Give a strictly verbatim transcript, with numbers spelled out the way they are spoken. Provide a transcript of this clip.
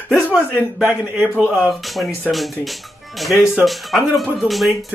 This was in back in April of twenty seventeen. Okay, so I'm gonna put the link to